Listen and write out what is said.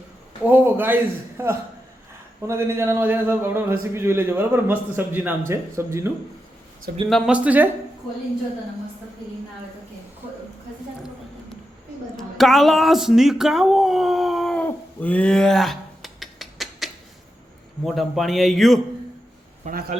ઓહો ગાઈઝ, ઉન્નતિની ચેનલમાં જઈને સબ આપણે રેસીપી જોઈ લેજો, બરાબર? મસ્ત સબ્જી નામ છે સબ્જીનું. સબ્જીનું નામ મસ્ત છે. ખોલીને જો તને મસ્ત ફિલિંગ આવે તો કે ખસી જા. કાલાસ નિકાવો. એ મોઢામાં પાણી આવી ગયું, પણ આ ખાલી.